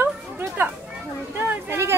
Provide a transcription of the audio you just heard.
これと。ありが